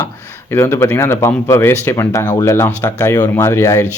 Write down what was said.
இது வந்து பார்த்திங்கன்னா அந்த பம்பை வேஸ்ட்டே பண்ணிட்டாங்க, உள்ளெல்லாம் ஸ்டக் ஆகி ஒரு மாதிரி ஆயிடுச்சு.